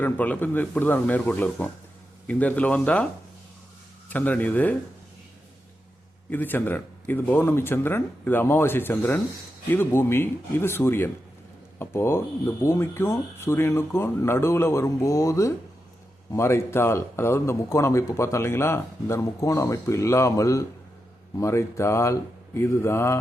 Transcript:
பரப்பளவு இந்த இப்படி தான் இருக்கும், நேர்கோட்டில் இருக்கும். இந்த இடத்துல வந்தால் சந்திரன், இது சந்திரன், இது பௌர்ணமி சந்திரன், இது அமாவாசை சந்திரன், இது பூமி, இது சூரியன். அப்போது இந்த பூமிக்கும் சூரியனுக்கும் நடுவில் வரும்போது மறைத்தால், அதாவது இந்த முக்கோண அமைப்பு பார்த்தோம் இல்லைங்களா, இந்த முக்கோண அமைப்பு இல்லாமல் மறைத்தால் இதுதான்.